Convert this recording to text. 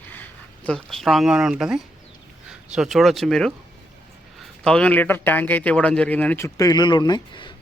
స్ట్రాంగ్గానే ఉంటుంది. సో చూడొచ్చు మీరు, 1000 లీటర్ ట్యాంక్ అయితే ఇవ్వడం జరిగిందండి. చుట్టూ ఇల్లులు ఉన్నాయి.